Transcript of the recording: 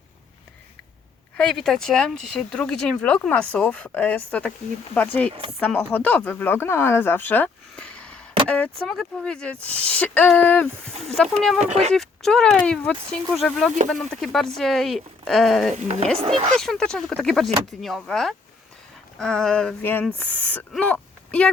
Hej, witajcie. Dzisiaj drugi dzień vlogmasów. Jest to taki bardziej samochodowy vlog, no ale zawsze. Co mogę powiedzieć? Zapomniałam wam powiedzieć wczoraj w odcinku, że vlogi będą takie bardziej nie stricte świąteczne, tylko takie bardziej dniowe. Więc no, jak